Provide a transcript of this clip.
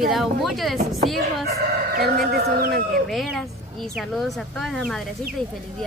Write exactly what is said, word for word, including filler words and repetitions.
Cuidado mucho de sus hijos, realmente son unas guerreras y saludos a todas las madrecitas y feliz día.